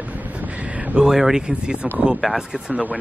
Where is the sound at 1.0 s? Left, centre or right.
Centre.